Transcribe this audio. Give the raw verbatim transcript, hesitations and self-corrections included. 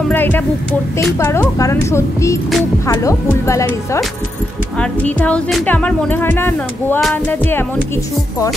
তোমরা এটা বুক করতেই পারো, কারণ সত্যিই খুব ভালো পুলওয়ালা রিসর্ট। আর থ্রি থাউজেন্ডটা আমার মনে হয় না গোয়া আন্দাজে এমন কিছু কস্ট।